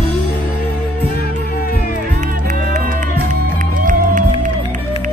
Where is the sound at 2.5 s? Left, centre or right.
Right.